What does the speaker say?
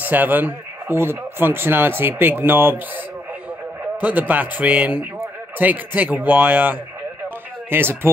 7, all the functionality, big knobs. Put the battery in, take a wire. Here's a